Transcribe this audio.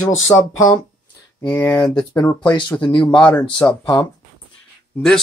Sub pump, and it's been replaced with a new modern sub pump. This